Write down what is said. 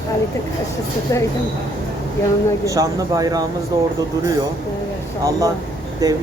Kalite karşısındaydım. Yanına geldim. Şanlı bayrağımız da orada duruyor. Evet, Allah devlet.